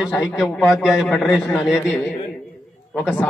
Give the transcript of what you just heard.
ఐక్య ఉపాధ్యాయ ఫెడరేషన్ అనేది ఒక